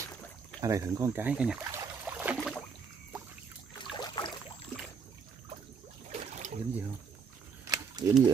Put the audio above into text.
Ở đây thử có con cái cả nhà. Dính gì không? Dính gì?